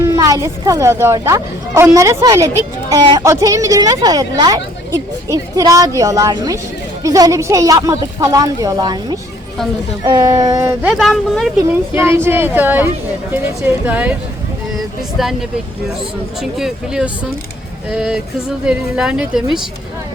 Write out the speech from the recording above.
Ailesi kalıyordu orada. Onlara söyledik. Otelin müdürüne söylediler. İftira diyorlarmış. Biz öyle bir şey yapmadık falan diyorlarmış. Anladım. Ve ben bunları bilinçlendirerek Geleceğe dair bizden ne bekliyorsun? Çünkü biliyorsun Kızılderililer ne demiş?